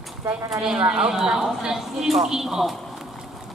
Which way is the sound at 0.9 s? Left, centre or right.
Centre.